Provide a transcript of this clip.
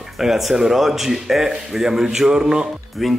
Ragazzi, allora oggi è, vediamo il giorno,